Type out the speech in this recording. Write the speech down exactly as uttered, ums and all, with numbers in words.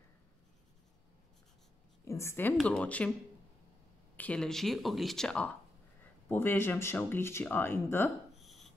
In s tem določim, kje leži oglišče A. Povežem še oglišči A in D.